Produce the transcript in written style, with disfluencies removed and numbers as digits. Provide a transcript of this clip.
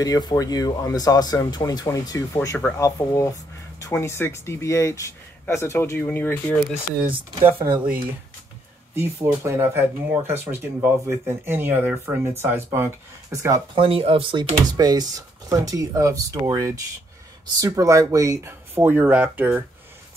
Video for you on this awesome 2022 Forest River Alpha Wolf 26 DBH. As I told you when you were here, this is definitely the floor plan I've had more customers get involved with than any other for a mid-sized bunk. It's got plenty of sleeping space, plenty of storage, super lightweight for your Raptor.